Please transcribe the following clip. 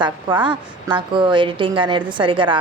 తక్కువ, నాకు ఎడిటింగ్ అనేది సరిగా.